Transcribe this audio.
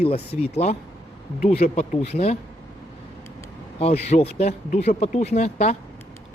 Біле світло, дуже потужне, жовте, дуже потужне та